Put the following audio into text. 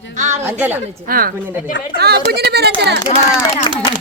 അഞ്ജന. കുഞ്ഞിന്റെ പേര്. കുഞ്ഞിന്റെ പേര് അഞ്ജന.